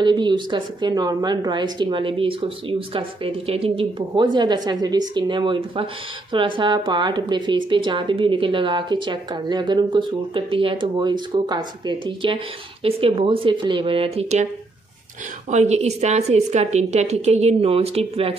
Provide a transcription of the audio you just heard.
वाले भी यूज़ कर सकते हैं, normal dry skin वाले भी इसको यूज़ कर सकते हैं, ठीक है। जिनकी बहुत ज़्यादा सेंसिटिव स्किन है वो एक दफ़ा थोड़ा सा पार्ट अपने फेस पे जहाँ पे भी उनके लगा के चेक कर लें, अगर उनको सूट करती है तो वो इसको कर सकते हैं, ठीक है। इसके बहुत से फ्लेवर हैं, ठीक है। और ये इस तरह से इसका टिंट है, ठीक है। ये non stick wax.